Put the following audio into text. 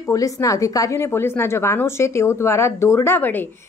પોલીસના અધિકારીઓ અને પોલીસના જવાનો છે તેઓ દ્વારા દોરડા વડે.